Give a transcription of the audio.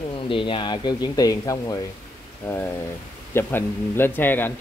về nhà kêu chuyển tiền xong rồi chụp hình lên xe rồi anh.